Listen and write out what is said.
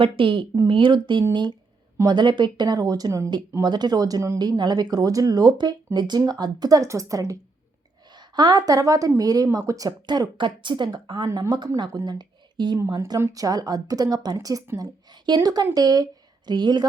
కాబట్టి మీరు దీన్ని మొదలుపెట్టిన రోజు నుండి, మొదటి రోజు నుండి 41 రోజుల లోపే నిజంగా అద్భుతాలు చూస్తారండి. ఆ తర్వాత మీరే మాకు చెప్తారు ఖచ్చితంగా. ఆ నమ్మకం నాకుందండి. ఈ మంత్రం చాలా అద్భుతంగా పనిచేస్తుందని. ఎందుకంటే రియల్గా.